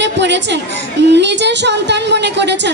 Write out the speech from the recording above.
পড়েছেন, নিজের সন্তান মনে করেছেন।